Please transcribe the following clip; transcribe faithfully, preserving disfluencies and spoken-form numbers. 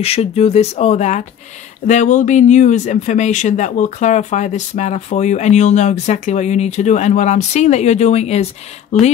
Should do this or that. There will be news information that will clarify this matter for you, and you'll know exactly what you need to do. And what I'm seeing that you're doing is leaving.